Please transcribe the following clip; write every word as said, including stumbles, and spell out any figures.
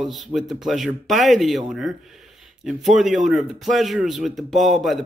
With the pleasure by the owner, and for the owner of the pleasure is with the ball by the